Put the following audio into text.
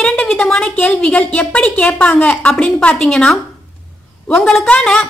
இரண்டு விதமான கேள்விகள் எப்படி கேட்பாங்க அப்படின்னு பார்த்தீங்கன்னா, உங்களுக்கான